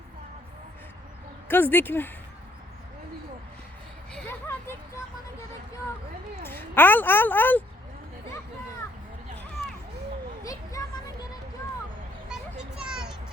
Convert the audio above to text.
Kız dikme. Zehra, dik yapmana gerek yok. Al al al. Zehra. Dik yapmana gerek yok.